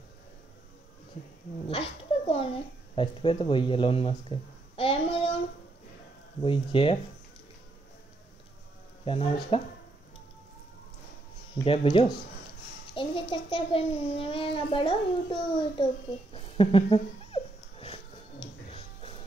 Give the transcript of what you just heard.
First पे कौन है? फर्स्ट पे तो वही एलोन मस्क है। अमेज़न। वही जेफ, क्या नाम है उसका, जेफ बेजोस। इनके चक्कर पर मैं ना पड़ो यूट्यूब पे।